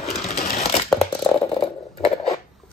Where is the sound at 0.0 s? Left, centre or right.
Left.